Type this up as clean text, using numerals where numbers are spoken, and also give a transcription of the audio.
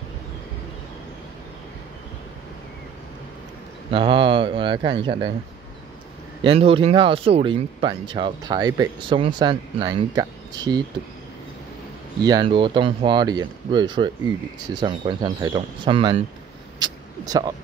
然后我来看一下，等一下，沿途停靠树林、板桥、台北、松山、南港、七堵、宜兰、罗东、花莲、瑞穗、玉里、池上、关山、台东，算蛮超。